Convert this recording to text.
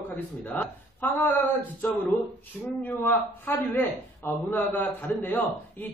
하겠습니다. 황하강을 기점으로 중류와 하류의 문화가 다른데요. 이